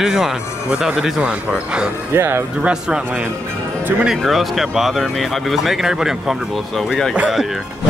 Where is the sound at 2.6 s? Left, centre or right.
Centre.